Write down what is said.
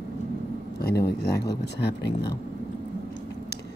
I know exactly what's happening though.